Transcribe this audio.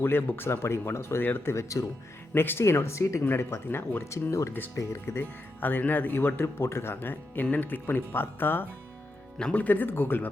ஸ்கூலே புக்ஸ்லாம் படிக்க மாட்டோம். ஸோ இதை எடுத்து வச்சுருவோம். நெக்ஸ்ட்டு என்னோடய சீட்டுக்கு முன்னாடி பார்த்தீங்கன்னா ஒரு சின்ன ஒரு டிஸ்பிளே இருக்குது. அது என்ன, அது your trip போட்டிருக்காங்க. என்னென்னு கிளிக் பண்ணி பார்த்தா நம்மளுக்கு தெரிஞ்சது கூகுள் மேப்.